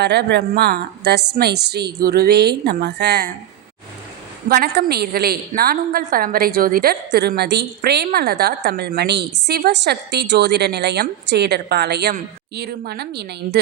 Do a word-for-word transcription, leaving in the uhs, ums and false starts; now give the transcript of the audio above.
பரபிரம்மா தஸ்மை ஸ்ரீ குருவே நமக. வணக்கம் நேயர்களே, நான் உங்கள் பரம்பரை ஜோதிடர் திருமதி பிரேமலதா தமிழ்மணி, சிவசக்தி ஜோதிட நிலையம், சேடர்பாளையம். இருமணம் இணைந்து.